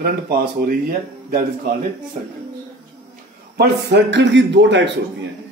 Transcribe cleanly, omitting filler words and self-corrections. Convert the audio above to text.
Current pass हो रही है, that is called a circuit. पर सर्किट की दो टाइप्स होती हैं।